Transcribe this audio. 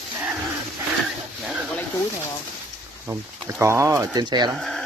Nãy tôi có lấy chuối theo không? Không, có ở trên xe đó.